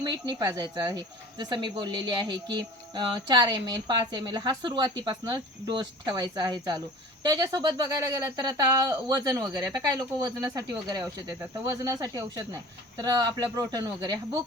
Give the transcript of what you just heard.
लिमिटनी पाजायचं आहे. जसं मी बोललेली आहे की 4 ml, 5 ml हा सुरुवातीपासून डोस ठेवायचा आहे चालू. त्याच्यासोबत बघायला गेलं तर आता वजन वगैरे, आता काही लोक वजनासाठी वगैरे औषध देतात, तर वजनासाठी औषध नाही, तर आपला प्रोटन वगैरे हा.